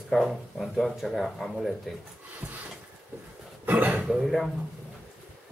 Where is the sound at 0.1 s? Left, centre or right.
Centre.